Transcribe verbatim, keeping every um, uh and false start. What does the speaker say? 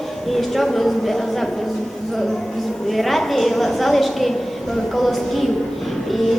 І щоб зб- за- з- збирати залишки е, колосків. І